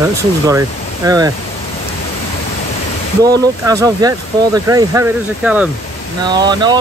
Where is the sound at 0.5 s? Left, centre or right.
Centre.